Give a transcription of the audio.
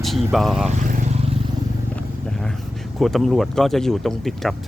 ทีบาร์ นะฮะครัวตำรวจก็จะอยู่ตรงติดกับ